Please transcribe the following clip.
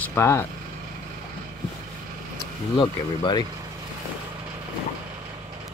Spot. Look, everybody.